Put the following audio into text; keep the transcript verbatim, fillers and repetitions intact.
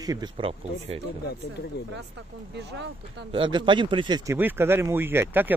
Без прав получается. Да, тот другой был. Раз так он бежал, то там... А, господин полицейский, вы сказали ему уезжать. Так я